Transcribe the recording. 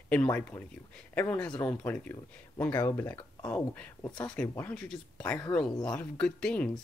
In my point of view. Everyone has their own point of view. One guy will be like, oh, well, Sasuke, why don't you just buy her a lot of good things?